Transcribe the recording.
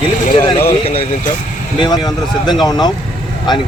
గెలిపించేదానికి మేమందరం సిద్ధంగా ఉన్నాం. ఆయన.